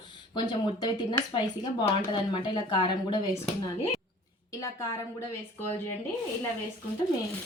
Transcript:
కొంచెం ఉత్తవి తిన్నా స్పైసీగా బాగుంటుంది అనమాట. ఇలా కారం కూడా వేసుకున్నాను. ఇలా కారం కూడా వేసుకోవాలి చూడండి. ఇలా వేసుకుంటే.